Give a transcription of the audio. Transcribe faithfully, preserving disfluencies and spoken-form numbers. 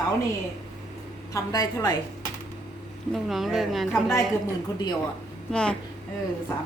าร์นี่ทำได้เท่าไหร่ ลูกน้องเลิกงาน ทำได้เกือบหมื่นคนเดียวอ่ะ เหรอ เออสาม